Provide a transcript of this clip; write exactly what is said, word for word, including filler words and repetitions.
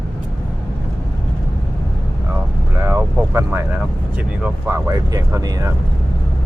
เอาแล้วพบกันใหม่นะครับ คลิปนี้ก็ฝากไว้เพียงเท่านี้นะครับ